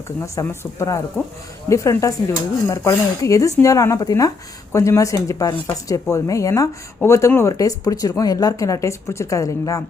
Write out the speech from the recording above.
இருக்குங்க. செம்ம சூப்பராக இருக்கும். டிஃப்ரெண்ட்டாக செஞ்சு கொடுக்குது. இது மாதிரி குழந்தைங்களுக்கு எது செஞ்சாலும் ஆனால் பார்த்தீங்கன்னா கொஞ்சமாக செஞ்சு பாருங்கள் ஃபஸ்ட்டு எப்போதுமே. ஏன்னா ஒவ்வொருத்தவங்களும் ஒரு டேஸ்ட் பிடிச்சிருக்கும், எல்லாருக்கும் எல்லா டேஸ்ட் பிடிச்சிருக்காது இல்லைங்களா?